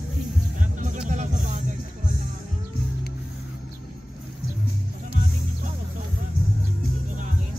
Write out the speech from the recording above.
Maganda lang sa bagay, natural lang hangin. Masama din yung pag sobra. Yung hangin.